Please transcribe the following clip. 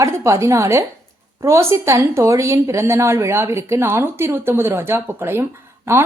அடுத்து 14, ரோசி தன் தோழியின் பிறந்தநாள் விழாவிற்கு 429 ரோஜா பூக்களையும்